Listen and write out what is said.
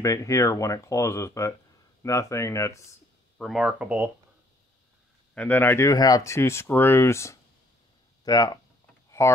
Bit here when it closes, but nothing that's remarkable. And then I do have two screws that